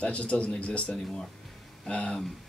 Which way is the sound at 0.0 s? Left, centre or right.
Left.